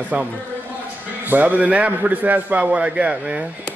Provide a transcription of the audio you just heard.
Something. But other than that, I'm pretty satisfied with what I got, man.